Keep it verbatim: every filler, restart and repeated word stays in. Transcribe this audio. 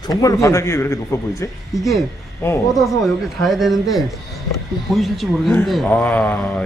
이게- 정말로 바닥이 왜 이렇게 높아 보이지? 이게 어. 뻗어서 여길 닿아야 되는데 보이실지 모르겠는데. 아.